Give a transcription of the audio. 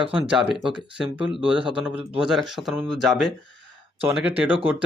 এখন যাবে। ওকে, সিম্পল, 2057 পর্যন্ত, 2157 পর্যন্ত যাবে। তো অনেকে ট্রেডও করতে।